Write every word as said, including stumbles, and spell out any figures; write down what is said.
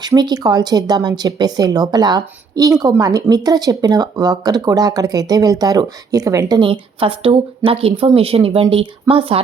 లక్ష్మికి కాల్ చేద్దామని చెప్పేసే లోపల ఇంకో మని మిత్ర చెప్పిన వర్కర్ కూడా అక్కడికైతే వెళ్తారు. ఇక వెంటనే ఫస్ట్ నాకు ఇన్ఫర్మేషన్ ఇవ్వండి, మా సార్.